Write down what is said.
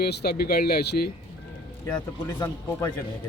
वेवस्था बिगाडल्या अशी. ते आतां पुलिसान पळोवपाचें न्हय.